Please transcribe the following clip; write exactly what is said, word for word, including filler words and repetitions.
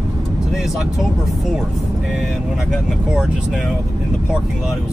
Today is October fourth, and when I got in the car just now, in the parking lot, it was